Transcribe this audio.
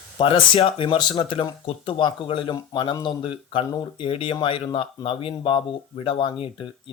പരസ്യ വിമർശനത്തിലും കുത്തുവാക്കുകളിലും മനം നൊന്ത് കണ്ണൂർ ADM ആയിരുന്ന നവീൻ ബാബു വിടവാങ്ങിയിട്ട്.